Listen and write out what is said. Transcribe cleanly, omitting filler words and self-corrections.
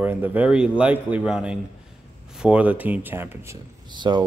In the very likely running for the team championship. So.